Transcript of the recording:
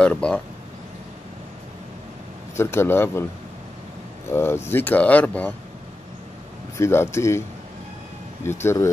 4 יותר קלה, אבל זיקה 4 לפי דעתי יותר.